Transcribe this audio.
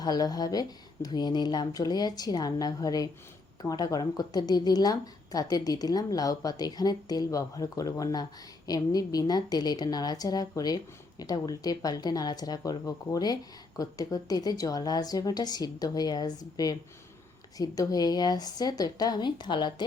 ভালোভাবে ধুয়ে নিলাম। চলে যাচ্ছি রান্নাঘরে। কড়াটা গরম করতে দিয়ে দিলাম, তাতে দিয়ে দিলাম লাউ পাতা। এখানে তেল ব্যবহার করব না, এমনি বিনা তেলে এটা নাড়াচাড়া করে এটা উল্টে পাল্টে নাড়াচাড়া করব। করতে করতে এতে জল আসবে, এটা সিদ্ধ হয়ে আসবে। সিদ্ধ হয়ে আসছে, তো এটা আমি থালাতে।